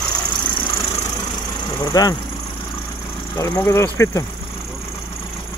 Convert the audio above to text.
Dobar dan. Da li mogu da vas pitam?